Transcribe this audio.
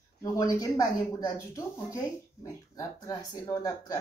Nou konnen ke m pa gen bouda ditou, ok? Men, l ap trase lò, l ap trase.